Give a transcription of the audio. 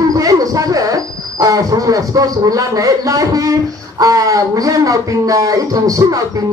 Khuina sāra, singla sports wui laana, laa hi mayarnaobingna, ithum shanaobingna,